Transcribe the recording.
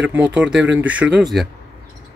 Motor devrini düşürdünüz ya.